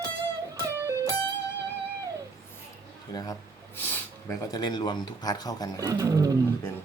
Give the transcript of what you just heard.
นี่นะครับ แบงก์ก็จะเล่นรวมทุก part เข้ากันนะครับมันจะเป็น